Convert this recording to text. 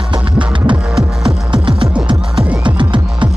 (no speech)